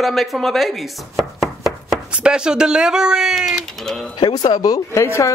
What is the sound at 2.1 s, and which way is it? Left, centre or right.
Speech, centre.